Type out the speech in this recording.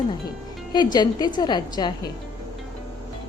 नाही, हे जनतेचं राज्य आहे.